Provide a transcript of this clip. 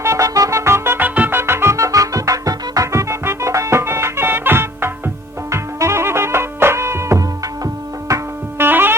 (no speech)